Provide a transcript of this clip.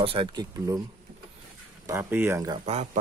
Sidekick belum, tapi ya nggak apa-apa.